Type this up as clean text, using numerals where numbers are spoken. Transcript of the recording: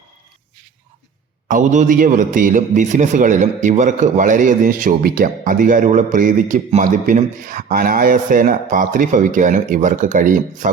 ഔദ്യോഗിക വൃത്തിയിലും ബിസിനസ്സുകളിലും ഇവർക്ക് വളരെയധികം ശോഭിക്കാം. അധികാരികളുടെ പ്രീതിക്കും മതിപ്പിനും അനായാസേന പാത്രീഭവിക്കാനും ഇവർക്ക് കഴിയും.